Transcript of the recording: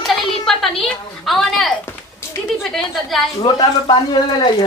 तनी लीपा तनी आने दीदी भेटे त जाए। लोटा में पानी ले ले।